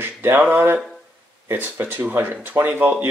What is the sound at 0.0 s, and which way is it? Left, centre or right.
Male singing, right.